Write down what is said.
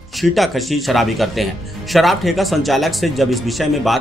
छींटाकशी शराबी करते हैं। शराब ठेका संचालक से जब इस विषय में बात